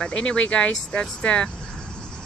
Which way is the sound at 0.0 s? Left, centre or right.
Left.